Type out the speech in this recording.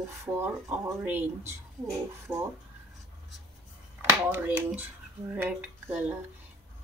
For orange, O for orange, red color.